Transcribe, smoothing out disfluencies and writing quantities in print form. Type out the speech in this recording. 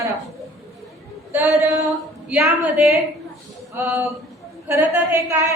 आहोत. तर यामध्ये खरं तर हे काय?